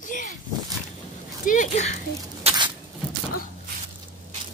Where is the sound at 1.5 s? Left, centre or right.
Left.